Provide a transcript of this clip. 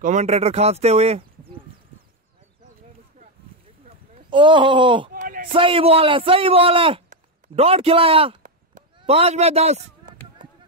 Commentator खांसते हुए। ओहो, सही बॉल है, सही बॉल है, डॉट खिलाया। 5 में 10।